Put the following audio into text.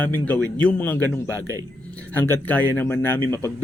Namin gawin yung mga ganong bagay. Hanggat kaya naman namin.